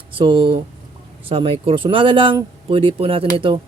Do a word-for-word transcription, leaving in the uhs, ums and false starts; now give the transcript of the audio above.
So, sa may kursunada lang, pwede po natin ito.